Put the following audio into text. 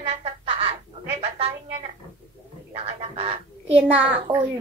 Nasa taas. Okay, basahin nga na. Lang anak ah. Kinaol.